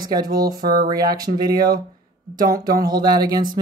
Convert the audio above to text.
Schedule for a reaction video. Don't hold that against me.